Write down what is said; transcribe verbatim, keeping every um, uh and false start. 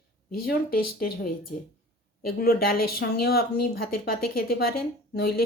ভীষণ টেস্টের হয়েছে। এগুলো ডালের সঙ্গেও আপনি ভাতের পাতে খেতে পারেন, নইলে।